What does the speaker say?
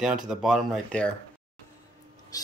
Down to the bottom right there.